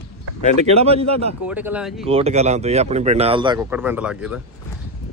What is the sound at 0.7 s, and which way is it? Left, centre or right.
Speech, centre.